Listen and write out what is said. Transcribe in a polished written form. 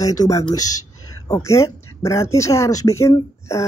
Itu bagus. Oke, berarti saya harus bikin.